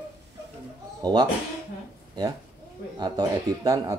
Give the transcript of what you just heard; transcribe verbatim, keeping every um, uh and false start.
Hoax ya, atau editan.